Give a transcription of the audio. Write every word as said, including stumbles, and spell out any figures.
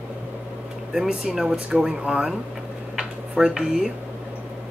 Let me see now what's going on for the